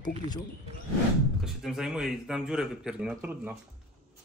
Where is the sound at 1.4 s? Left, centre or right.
Centre.